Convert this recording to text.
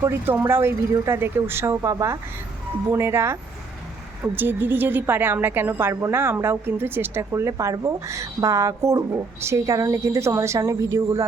করি তোমরাও এই ভিডিওটা দেখে উৎসাহ পাবা বোনেরা, যে দিদি যদি পারে আমরা কেন পারবো না, আমরাও কিন্তু চেষ্টা করলে পারবো বা করব। সেই কারণে কিন্তু তোমাদের সামনে ভিডিওগুলো।